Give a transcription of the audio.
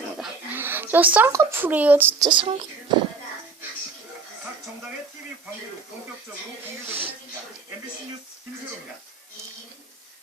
저 쌍꺼풀이에요, 진짜 쌍꺼풀. 각 정당의 TV 광고도 본격적으로 공개되고 있습니다. MBC 뉴스 김세로입니다.